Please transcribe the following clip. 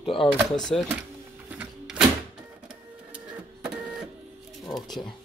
The Alcacer. Okay.